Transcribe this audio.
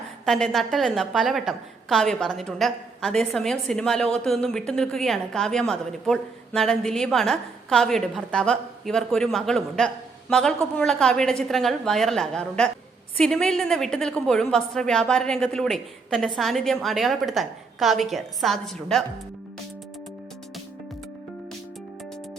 തന്റെ നട്ടെല്ലെന്ന് പലവട്ടം കാവ്യ പറഞ്ഞിട്ടുണ്ട്. അതേസമയം സിനിമാ ലോകത്തു നിന്നും വിട്ടുനിൽക്കുകയാണ് കാവ്യ മാധവൻ ഇപ്പോൾ. നടൻ ദിലീപാണ് കാവ്യയുടെ ഭർത്താവ്. ഇവർക്കൊരു മകളുമുണ്ട്. മകൾക്കൊപ്പമുള്ള കാവ്യയുടെ ചിത്രങ്ങൾ വൈറലാകാറുണ്ട്. സിനിമയിൽ നിന്ന് വിട്ടുനിൽക്കുമ്പോഴും വസ്ത്രവ്യാപാര രംഗത്തിലൂടെ തന്റെ സാന്നിധ്യം അടയാളപ്പെടുത്താൻ കാവ്യയ്ക്ക് സാധിച്ചിട്ടുണ്ട്.